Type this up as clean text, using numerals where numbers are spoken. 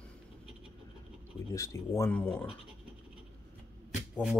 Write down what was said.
We just need one more. One more.